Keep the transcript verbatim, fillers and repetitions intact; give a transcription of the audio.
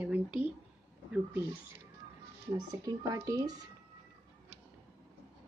Seventy rupees. Now second part is.